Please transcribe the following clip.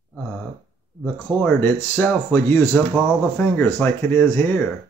The chord itself would use up all the fingers like it is here.